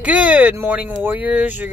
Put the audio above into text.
Good morning, warriors. You're